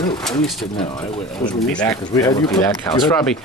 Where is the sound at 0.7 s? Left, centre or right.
Left.